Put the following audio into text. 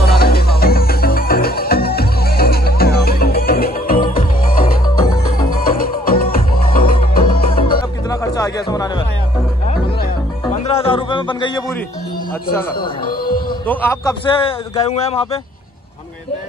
बना रहे हैं। अब कितना खर्चा आ गया इसे बनाने में? 15,000 रुपये में बन गई है पूरी। अच्छा, तो आप कब से गए हुए हैं वहाँ पे? हम गए थे।